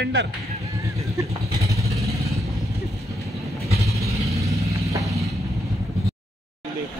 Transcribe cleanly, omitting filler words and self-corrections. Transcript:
Splendor.